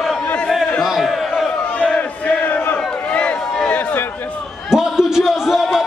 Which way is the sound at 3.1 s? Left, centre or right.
Left.